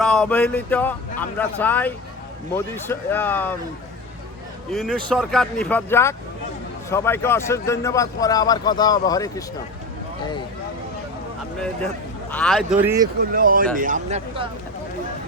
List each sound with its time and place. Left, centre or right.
0.0 s a man's voice: centre
4.7 s a man's voice: centre
12.3 s speech: centre
13.3 s speech: right